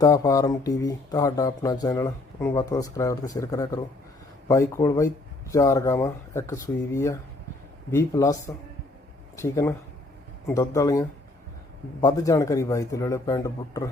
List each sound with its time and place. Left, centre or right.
0.0 s speech: centre